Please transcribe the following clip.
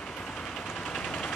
(no speech)